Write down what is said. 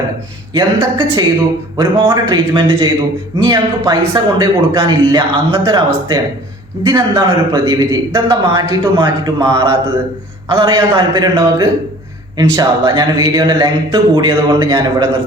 എന്തൊക്കെ ചെയ്തു, ഒരുപാട് ട്രീറ്റ്മെന്റ് ചെയ്തു, ഇനി ഞങ്ങൾക്ക് പൈസ കൊണ്ടുപോയി കൊടുക്കാനില്ല, അങ്ങനത്തെ ഒരു അവസ്ഥയാണ്. ഇതിനെന്താണ് ഒരു പ്രതിവിധി? ഇതെന്താ മാറ്റിയിട്ടും മാറ്റിയിട്ടും മാറാത്തത്? അതറിയാൻ താല്പര്യമുണ്ടോ നമുക്ക്? ഇൻഷാ അല്ലാ. ഞാൻ വീഡിയോന്റെ ലെങ്ത് കൂടിയത് കൊണ്ട് ഞാൻ ഇവിടെ